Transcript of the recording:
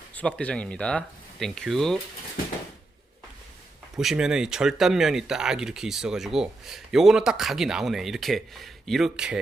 수박대장입니다. Thank you. 보시면은 이 절단면이 딱 이렇게 있어가지고 요거는 딱 각이 나오네. 이렇게.